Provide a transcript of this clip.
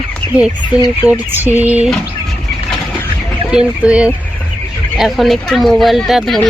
Vaccine করছি, কিন্তু এখন একটু মোবাইলটা ধরলাম।